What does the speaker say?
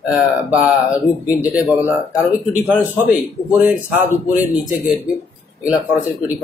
বা রুফ বিম যেটাই বলো না, কারণ একটু ডিফারেন্স হবেই, উপরের ছাদ উপরের নিচে গেট বিম, এগুলো খরচের একটু ডিফারেন্স।